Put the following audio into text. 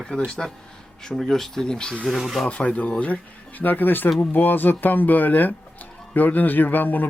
Arkadaşlar şunu göstereyim sizlere, bu daha faydalı olacak. Şimdi arkadaşlar bu boğaza tam böyle gördüğünüz gibi ben bunu